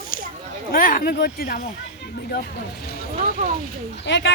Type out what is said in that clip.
হ্যাঁ, আমি করছি, দামো ভিডিও অফ করো। একা।